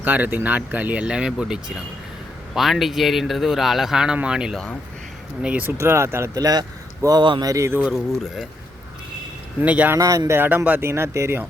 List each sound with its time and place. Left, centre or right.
0.0 s speech: right
5.7 s speech: right
6.3 s speech: right
7.2 s speech: right
7.4 s speech: right
9.6 s speech: centre
10.0 s speech: right
10.3 s speech: right